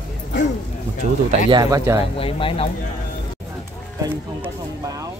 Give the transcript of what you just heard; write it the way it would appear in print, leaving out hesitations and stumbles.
Một chú tu tại gia quá trời. Quay máy nóng. Kênh không có thông báo.